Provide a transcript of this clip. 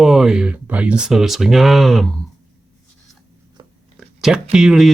ยใบ insert สวยงาม แจ็คกีลิ